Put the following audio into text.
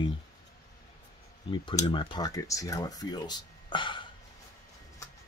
Let me put it in my pocket, see how it feels.